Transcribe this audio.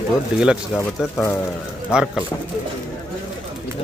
Deluxe కాబట్టి dark colour.